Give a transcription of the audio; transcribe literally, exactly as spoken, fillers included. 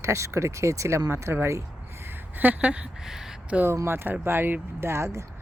ঠাস করে খেয়েছিলাম মাথার বাড়ি। তো মাথার বাড়ির দাগ।